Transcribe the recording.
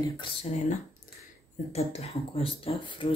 Karsanayna intaad waxaan ku haystaa.